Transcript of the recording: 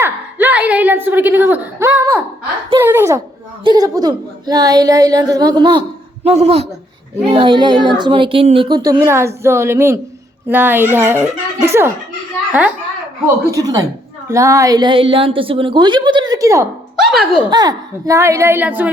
লা ইলাহা ইল্লা আনতা সুবহানাকা ইন্নী কুনতু। মা মা, দেখে দেখে যাও, দেখে যাও পুতুল। লা ইলাহা ইল্লা আনতা, মা গো মা, মা গো মা। লা ইলাহা ইল্লা আনতা সুবহানাকা ইন্নী কুনতু মিনাজ জালিমিন। লা ইলাহা, দেখছো? হ্যাঁ। ও কিছু তো নাই। লা ইলাহা ইল্লা আনতা সুবহানাকা। ওই যে পুতুলটা কি দাও? ও মা গো। হ্যাঁ, লা ইলাহা ইল্লা আনতা।